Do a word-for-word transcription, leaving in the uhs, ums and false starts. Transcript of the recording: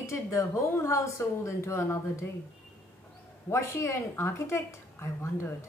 The whole household into another day. Was she an architect? I wondered.